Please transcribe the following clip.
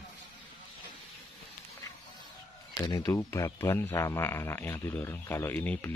Dan itu babon sama anaknya dulur. Kalau ini.